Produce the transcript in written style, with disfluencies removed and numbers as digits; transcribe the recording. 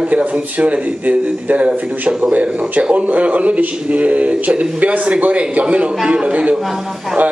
Anche la funzione di dare la fiducia al governo, cioè o noi cioè, dobbiamo essere coerenti, almeno io la vedo.